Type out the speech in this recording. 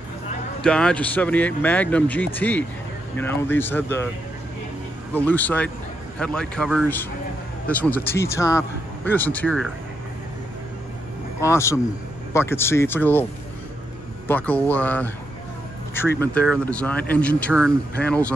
Dodge, a 78 Magnum GT. You know, these have the lucite headlight covers. This one's a T-top. Look at this interior. Awesome bucket seats. Look at the little buckle treatment there in the design. Engine turn panels.